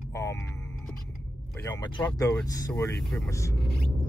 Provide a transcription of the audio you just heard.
But you know, my truck though, it's already pretty much.